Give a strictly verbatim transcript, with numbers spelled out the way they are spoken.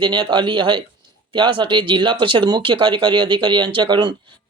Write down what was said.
देण्यात आली आहे. त्यासाठी जिल्हा परिषद मुख्य कार्यकारी अधिकारी यांच्याकडून.